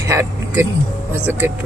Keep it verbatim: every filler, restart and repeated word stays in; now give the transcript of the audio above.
Had good, was a good.